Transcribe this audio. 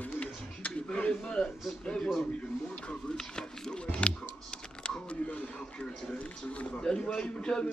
That's why you tell me.